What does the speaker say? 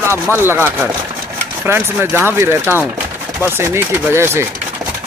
मन लगाकर। फ्रेंड्स, मैं जहाँ भी रहता हूँ बस इन्हीं की वजह से।